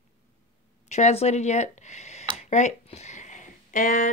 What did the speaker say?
translated yet, right? And